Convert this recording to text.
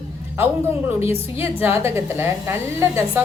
அவங்கவுங்களுடைய சுய ஜாதகத்தில் நல்ல தசா.